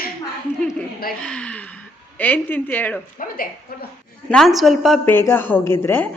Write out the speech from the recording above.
ಏನು ತಿಂತೀಯ ಹೇಳು. ನಾನು ಸ್ವಲ್ಪ ಬೇಗ ಹೋಗಿದ್ರೆ.